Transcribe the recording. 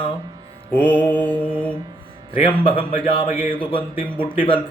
ஓம் திரியம்பகம் யஜாமகே சுகந்திம் புட்டிவர்தனம்.